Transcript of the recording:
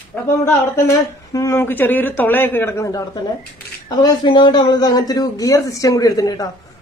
അപ്പൊ നമ്മുടെ അവിടെ തന്നെ നമുക്ക് ചെറിയൊരു തുളയൊക്കെ കിടക്കുന്നുണ്ട് അവിടെ തന്നെ. അപ്പൊ guys, പിന്നെ നമ്മളിത് അങ്ങനത്തെ ഒരു ഗിയർ സിസ്റ്റം കൂടി എടുത്തിട്ടുണ്ട് കേട്ടോ.